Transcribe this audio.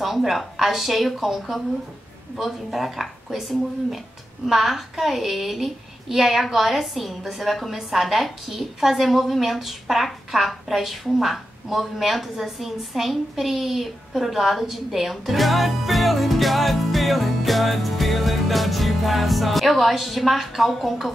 Sombra, ó. Achei o côncavo, vou vir pra cá com esse movimento. Marca ele e aí agora sim, você vai começar daqui, fazer movimentos pra cá, pra esfumar. Movimentos assim, sempre pro lado de dentro. Gut feeling, gut feeling, gut feeling, don't you pass on. Eu gosto de marcar o côncavo.